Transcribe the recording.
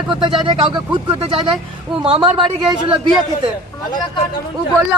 করতে চায় না, কাউকে খুদ করতে চায় না। ও মামার বাড়ি গিয়েছিল বিয়ে খেতে, ও বললো।